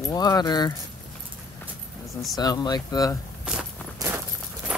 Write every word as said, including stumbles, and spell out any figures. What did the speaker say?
Water. Doesn't sound like the